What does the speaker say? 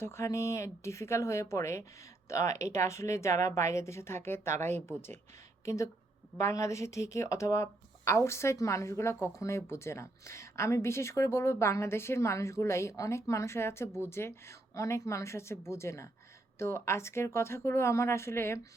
কতখানি ডিফিকাল্ট হয়ে পড়ে, এটা আসলে যারা বাইরের দেশে থাকে তারাই বোঝে। কিন্তু বাংলাদেশে থেকে অথবা আউটসাইড মানুষগুলো কখনোই বোঝে না। আমি বিশেষ করে বলবো বাংলাদেশের মানুষগুলাই, অনেক মানুষ আছে বুঝে, অনেক মানুষ আছে বুঝে না। তো আজকের কথাগুলো আমার আসলে।